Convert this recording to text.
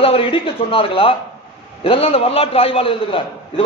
அவரை இடிக்க சொன்னார்களா? இதெல்லாம் அந்த வரலாற்று ஆய்வாளர் எழுதுகிறார். இது.